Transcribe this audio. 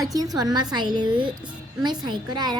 ชิ้นส่วนมาใส่หรือไม่ใส่ก็ได้นะ